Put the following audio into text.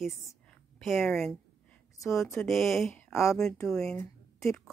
His parent. So today I'll be doing tip.